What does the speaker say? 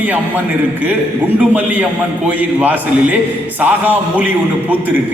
அம்மன் இருக்கு. குண்டுமல்லி அம்மன் கோயில் வாசலிலே சாகா மூலி ஒன்று பூத்திருக்கு.